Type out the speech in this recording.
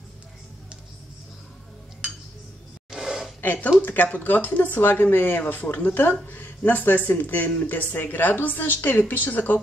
Ето, така подготвена, слагаме я във фурната на 170 градуса. Ще ви пиша за колко.